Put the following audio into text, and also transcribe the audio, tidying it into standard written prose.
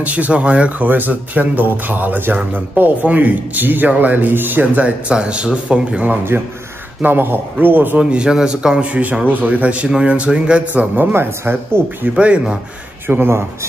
汽车行业可谓是天都塌了，家人们，暴风雨即将来临，现在暂时风平浪静。那么好，如果说你现在是刚需，想入手一台新能源车，应该怎么买才不疲惫呢？兄弟们。